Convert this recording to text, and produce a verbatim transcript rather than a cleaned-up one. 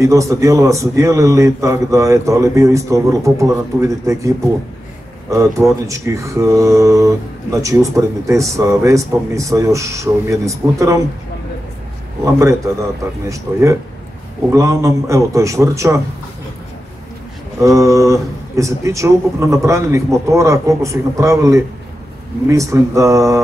I dosta dijelova su dijelili, tako da eto, ali je bio isto vrlo popularan, tu vidite ekipu e, tvorničkih, e, znači usporedni test sa Vespom i sa još ovim jednim skuterom. Lambretta, da, tak nešto je. Uglavnom, evo, to je Švrća. E, kaj se tiče ukupno napravljenih motora, koliko su ih napravili, mislim da